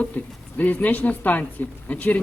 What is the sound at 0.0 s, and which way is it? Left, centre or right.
Speech, left.